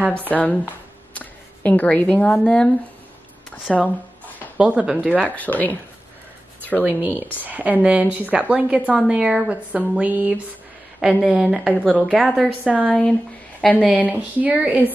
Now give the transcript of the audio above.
Have some engraving on them. So both of them do actually. It's really neat. And then she's got blankets on there with some leaves and then a little gather sign. And then here is